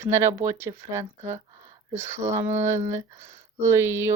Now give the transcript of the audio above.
На роботі Френка розхламили.